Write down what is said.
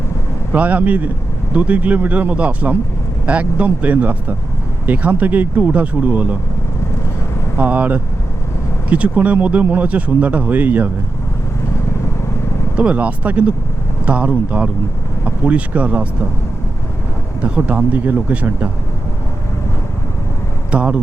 প্রায় আমি 2-3 কিলোমিটারের মতো আসলাম, একদম প্লেন রাস্তা। এখান থেকে একটু ওঠা শুরু হলো, আর কিছুক্ষণের মধ্যে মনে হচ্ছে সন্ধ্যাটা হয়েই যাবে। তবে রাস্তা কিন্তু দারুণ দারুণ আর পরিষ্কার রাস্তা। দেখো ডান দিকে লোকেশনটা দারুণ।